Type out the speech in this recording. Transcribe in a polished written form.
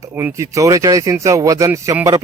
उंची 44 इंच, वजन 100.